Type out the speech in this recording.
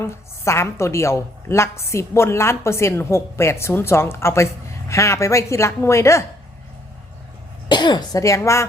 3ตัวเดียว หลัก10บนล้านเปอร์เซ็นต์6802เอาไปหาไปไว้ที่หลักหน่วยเด้อ แสดงว่า